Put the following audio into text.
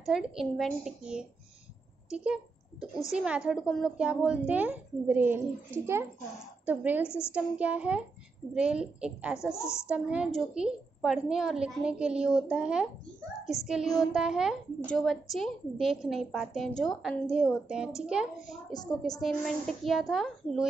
Method invent किए, ठीक है। तो उसी मेथड को हम लोग क्या बोलते हैं? ब्रेल, ठीक है। तो ब्रेल सिस्टम क्या है? ब्रेल एक ऐसा सिस्टम है जो कि पढ़ने और लिखने के लिए होता है। किसके लिए होता है? जो बच्चे देख नहीं पाते हैं, जो अंधे होते हैं, ठीक है। इसको किसने इन्वेंट किया था?